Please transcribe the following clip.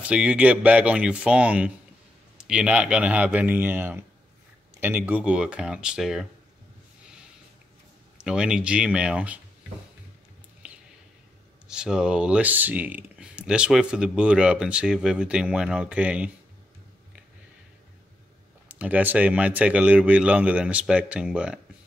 After you get back on your phone, you're not gonna have any Google accounts there, or any Gmails. So let's see. Let's wait for the boot up and see if everything went okay. Like I say, it might take a little bit longer than expecting, but.